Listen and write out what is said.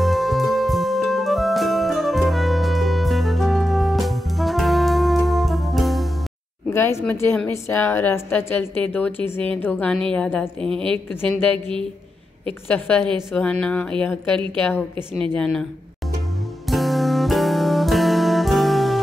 Guys मुझे हमेशा रास्ता चलते दो चीज़ें, दो गाने याद आते हैं। एक ज़िंदगी एक सफ़र है सुहाना, या कल क्या हो किसने जाना।